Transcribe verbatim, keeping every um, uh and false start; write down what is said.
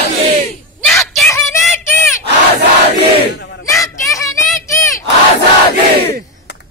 न कहने की आजादी, न कहने की आजादी।